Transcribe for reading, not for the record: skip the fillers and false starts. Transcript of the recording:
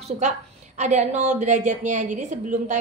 Suka ada 0 derajatnya. Jadi sebelum